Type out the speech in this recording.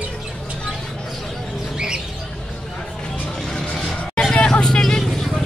Australian.